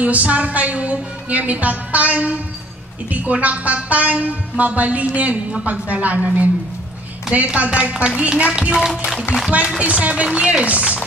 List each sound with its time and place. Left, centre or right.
0.0 s a woman's voice: right
8.8 s speech: centre
9.8 s speech: right